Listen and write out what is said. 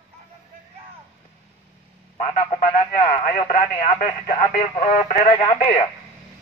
Mana komandannya? Ayo berani, ambil benderanya, ambil.